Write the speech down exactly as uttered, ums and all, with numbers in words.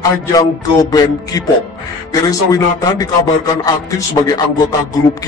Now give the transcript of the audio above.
Ajang girl band K-pop. Theresa Winata dikabarkan aktif sebagai anggota grup.